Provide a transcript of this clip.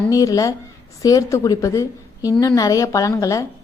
தண்ணீரில் சேர்த்து குடிப்பது இன்னும் நிறைய பலன்களை.